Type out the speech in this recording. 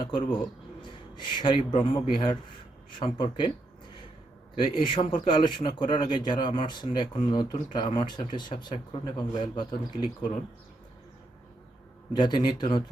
করব সারি ব্রহ্মবিহার সম্পর্কে। তো এই সম্পর্কে আলোচনা করার আগে যারা আমার চ্যানেলে এখন নতুন, তারা আমার চ্যানেলটি সাবস্ক্রাইব করুন এবং bell button click করুন, যাতে নিত্য নতুন।